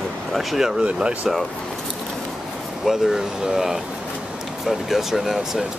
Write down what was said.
It actually got really nice out. Weather is, if I had to guess right now, I'd say it's